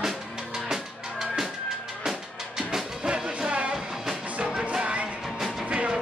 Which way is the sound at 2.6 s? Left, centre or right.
Centre.